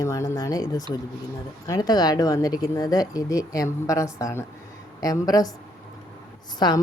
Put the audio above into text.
ആണെന്നാണ് ഇത് സൂചിപ്പിക്കുന്നത്. അടുത്ത കാർഡ് വന്നിരിക്കുന്നത് ഇത് എംപ്രസ് ആണ്. എംപ്രസ്.